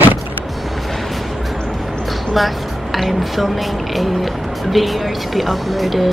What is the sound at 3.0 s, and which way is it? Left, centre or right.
Speech, centre.